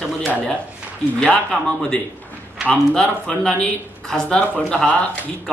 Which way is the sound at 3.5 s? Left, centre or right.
Left.